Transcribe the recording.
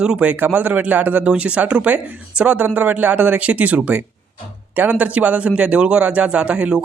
रुपये, कमाल दर भेटले 8260 रुपये, सर्वात दर भेटले 8130 रुपये. त्यानंतरची बाजार समिती आहे देऊळगाव राजा, जात आहे लोक.